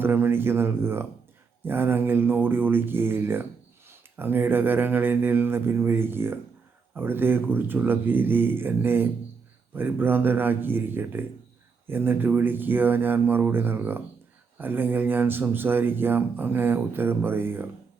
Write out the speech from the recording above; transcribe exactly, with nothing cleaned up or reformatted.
എനിക്ക് നൽകുക, ഞാൻ അങ്ങിൽ നിന്ന് ഓടി ഒളിക്കുകയില്ല. അങ്ങയുടെ കരങ്ങൾ എന്നിൽ നിന്ന് പിൻവലിക്കുക. അവിടുത്തെക്കുറിച്ചുള്ള ഭീതി എന്നെ പരിഭ്രാന്തനാക്കിയിരിക്കട്ടെ. എന്നിട്ട് വിളിക്കുക, ഞാൻ മറുപടി നൽകാം. അല്ലെങ്കിൽ ഞാൻ സംസാരിക്കാം, അങ്ങ് ഉത്തരം പറയുക.